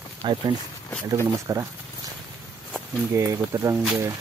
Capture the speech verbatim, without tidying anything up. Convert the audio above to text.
Hi friends, ಎಲ್ರಿಗೂ ನಮಸ್ಕಾರ. ನಿಮಗೆ ಗೊತ್ತಿರೋಂಗೆ.